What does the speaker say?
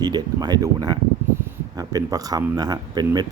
ทีเด็ดมาให้ดูนะฮะ เป็นประคำนะฮะเป็นเม็ด